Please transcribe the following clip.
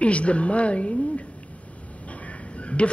Is the mind